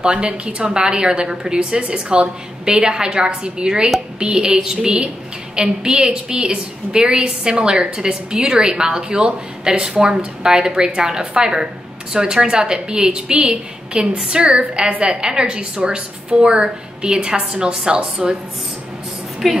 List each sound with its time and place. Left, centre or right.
0.0 s a woman's voice: centre
19.4 s a woman's voice: centre